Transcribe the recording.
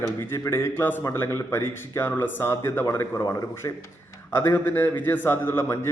BJPയുടെ A class മണ്ഡലങ്ങളിൽ പരീക്ഷിക്കാനുള്ള സാധ്യത വളരെ കുറവാണ്. ഒരു പക്ഷേ അദ്ദേഹത്തിന് വിജയസാധ്യതയുള്ള.